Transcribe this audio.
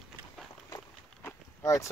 All right, so